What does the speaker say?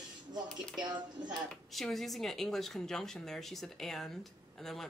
Vaken här. She was using an English conjunction there. She said and then went.